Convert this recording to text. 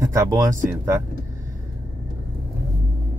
Tá bom assim, tá?